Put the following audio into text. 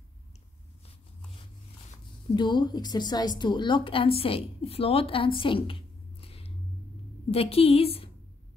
Do exercise 2. Look and say, float and sink. The keys.